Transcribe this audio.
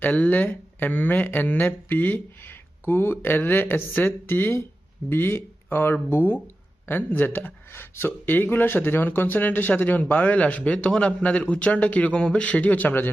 L M N P Q R S T V or বু and জেটা। So এইগুলোর সাথে যখন কনসোনেন্টের সাথে যখন ভাওয়েল আসবে, তখন আপনাদের উচ্চারণটা কীরকম হবে সেটি হচ্ছে আমরা জেনে।